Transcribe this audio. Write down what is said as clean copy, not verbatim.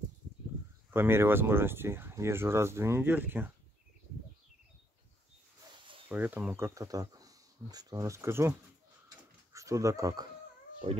По мере возможности езжу раз в 2 недельки. Поэтому как-то так. Что расскажу, что да как.